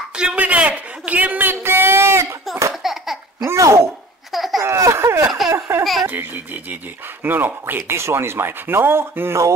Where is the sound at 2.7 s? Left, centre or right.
Centre.